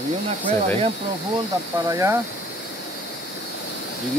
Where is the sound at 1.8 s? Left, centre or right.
Centre.